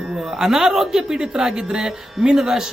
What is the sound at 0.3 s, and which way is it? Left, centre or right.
Speech, centre.